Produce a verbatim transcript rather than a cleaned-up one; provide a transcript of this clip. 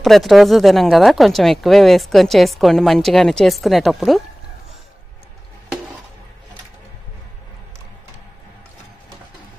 ప్రతిరోజు తినం కదా, కొంచెం ఎక్కువే వేసుకొని చేసుకోండి మంచిగానే చేసుకునేటప్పుడు.